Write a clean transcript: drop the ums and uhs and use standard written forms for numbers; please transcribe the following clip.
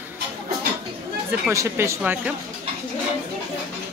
Ez ê paşê pêş vekim.